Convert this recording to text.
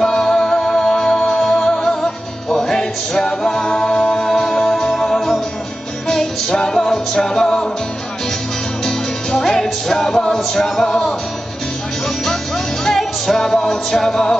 Oh, hey, trouble. Hey, trouble, trouble. Oh, hey, trouble, trouble. Hey, trouble, trouble.